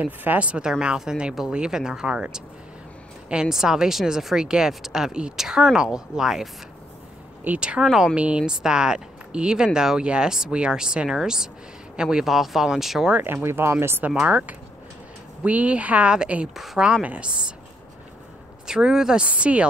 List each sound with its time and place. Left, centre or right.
0.0 s speech: right
0.5 s speech: centre
3.4 s speech: centre
7.5 s speech: right
8.1 s speech: right; by 13.1 s centre
13.2 s speech: right
14.2 s speech: right
16.5 s speech: centre
17.0 s speech: right
18.7 s speech: centre